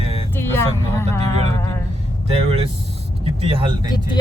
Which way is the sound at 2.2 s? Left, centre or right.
Right.